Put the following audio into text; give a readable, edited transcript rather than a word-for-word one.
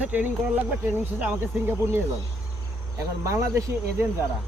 Training করার লাগবে, training শেষে আমাকে সিঙ্গাপুর নিয়ে যান। এখন বাংলাদেশি এজেন্ট যারা,